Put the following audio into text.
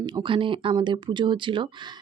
ওখানে আমাদের পুজো হচ্ছিল।